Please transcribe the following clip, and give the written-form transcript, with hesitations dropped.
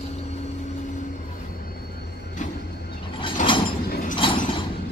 (no speech)